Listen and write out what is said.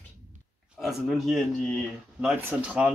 Also nun hier in die Leitzentrale.